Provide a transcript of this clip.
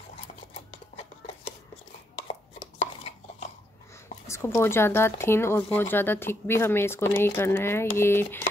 इसको बहुत ज़्यादा थिन और बहुत ज़्यादा थिक भी हमें इसको नहीं करना है। ये